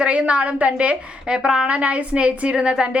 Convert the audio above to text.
ഇത്രയും നാളും തന്റെ പ്രാണനായി സ്നേഹിച്ചിരുന്ന തന്റെ